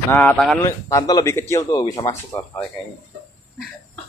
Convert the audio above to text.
Nah, tangan lu tante lebih kecil tuh bisa masuk lah kayaknya.